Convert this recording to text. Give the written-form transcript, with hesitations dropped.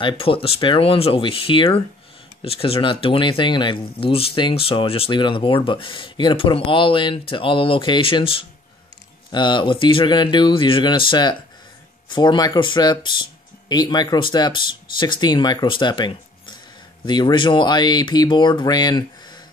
I put the spare ones over here just because they're not doing anything and I lose things, so I'll just leave it on the board. But you're going to put them all in to all the locations. What these are going to do, these are going to set 4 microsteps, 8 microsteps, 16 microstepping. The original IAP board ran